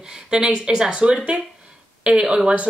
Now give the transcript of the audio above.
Tenéis esa suerte, o igual solo